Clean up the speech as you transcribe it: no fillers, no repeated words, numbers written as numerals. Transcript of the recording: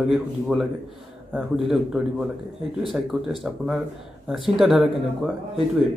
লাগে, সুধিব লাগে, সুধিলে উত্তৰ দিব লাগে। সেইটোৱে চাইক' টেষ্ট। আপোনাৰ চিন্তাধাৰা কেনেকুৱা, সেইটোৱে।